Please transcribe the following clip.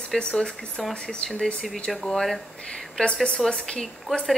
Pessoas que estão assistindo esse vídeo agora, para as pessoas que gostariam.